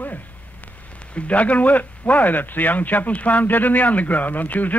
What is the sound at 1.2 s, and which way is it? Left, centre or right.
A man's voice, left.